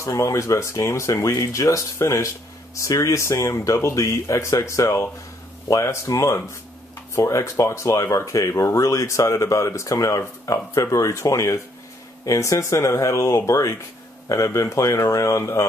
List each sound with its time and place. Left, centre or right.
0.0 s speech: left